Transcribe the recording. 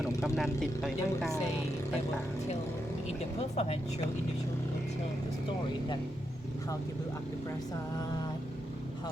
นมกำนันติดไปห้อยตาม They would ต่าง tell in the performance show, in the show they would tell the story that how to build up the prasad, how.